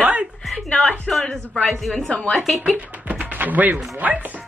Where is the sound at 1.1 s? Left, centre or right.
Centre.